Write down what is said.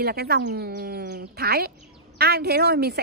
Là cái dòng Thái ấy. Ai cũng thế thôi, mình sẽ.